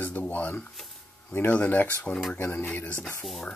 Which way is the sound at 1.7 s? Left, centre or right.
Left.